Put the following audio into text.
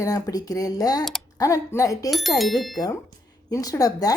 எனக்கு பிடிக்கிறதில்ல, ஆனால் டேஸ்ட்டாக இருக்கும். Instead of that.